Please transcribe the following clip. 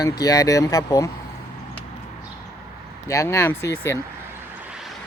รื่องเกียร์เดิมครับผม ยางงาม4เส้น